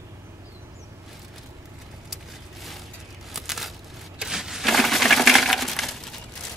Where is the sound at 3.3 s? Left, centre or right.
Centre.